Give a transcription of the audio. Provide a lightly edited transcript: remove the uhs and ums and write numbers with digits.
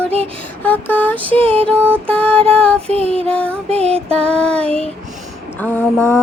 আকাশেরও তারা ফিরাবে তাই। আমার।